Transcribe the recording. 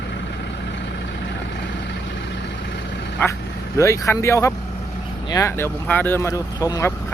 อ่ะเหลืออีกคันเดียวครับ เนี่ยเดี๋ยวผมพาเดินมาดูชมครับ